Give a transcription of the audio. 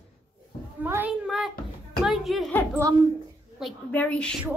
Mine just had long, like very short.